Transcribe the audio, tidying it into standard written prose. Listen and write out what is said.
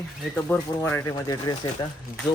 इथं भरपूर व्हरायटीमध्ये ड्रेस येतात. जो.